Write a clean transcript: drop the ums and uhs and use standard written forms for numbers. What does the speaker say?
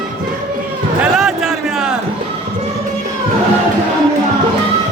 చలో చార్మినార్.